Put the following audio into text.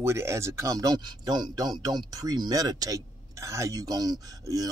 With it as it comes. Don't premeditate how you gonna,